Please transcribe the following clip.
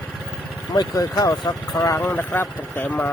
ไม่เคยเข้าสักครั้งนะครับตั้งแต่มา